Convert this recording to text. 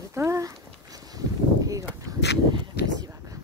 त के गर्नु, बेसी भएको।